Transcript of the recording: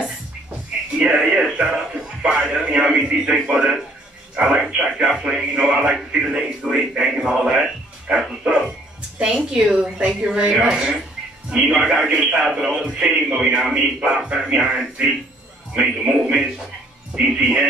Yeah, shout out to Fire, you know what I mean, DJ Butter. I like the track y'all playing, you know, I like to see the ladies do their thing and all that. That's what's up. Thank you. Thank you very much. You know, I gotta give a shout out to the whole team, though, you know what I mean? Fly Family, INC, Major Movement, DTN.